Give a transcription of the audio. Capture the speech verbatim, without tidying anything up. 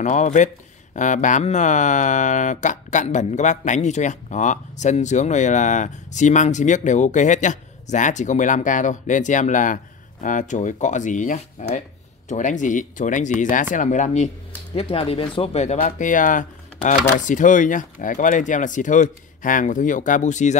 Nó vết à, bám à, cặn cặn bẩn các bác đánh đi cho em. Đó, sân sướng rồi là xi măng xi miếc đều ok hết nhá. Giá chỉ có mười lăm k thôi. Lên cho em là à, chổi cọ dỉ nhá. Đấy, chổi đánh dỉ, chổi đánh dỉ giá sẽ là mười lăm nghìn. Tiếp theo thì bên shop về cho bác cái à, à, vòi xịt hơi nhá. Đấy, các bác lên cho em là xịt hơi, hàng của thương hiệu Kabushi.